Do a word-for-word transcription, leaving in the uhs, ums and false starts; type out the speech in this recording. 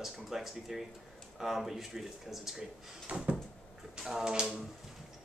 Complexity theory, um, but you should read it because it's great. Um,